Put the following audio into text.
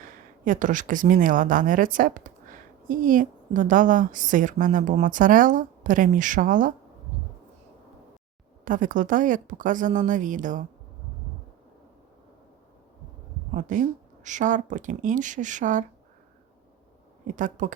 Я трошки змінила даний рецепт і додала сир. У мене був моцарелла, перемішала та викладаю, як показано на відео. Один шар, потім інший шар. І так, поки